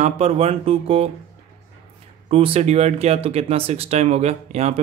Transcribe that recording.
यहाँ पर 1 2 को 2 से डिवाइड किया तो कितना 6 टाइम हो गया। यहाँ पे।